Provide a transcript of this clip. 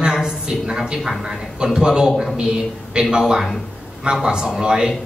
50 นะครับที่ผ่านมาเนี่ยคนทั่วโลกนะครับมีเป็นเบาหวานมากกว่า 200